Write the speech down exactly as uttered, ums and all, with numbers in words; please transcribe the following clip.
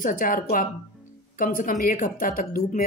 इस अचार को आप कम से कम एक हफ्ता तक धूप में।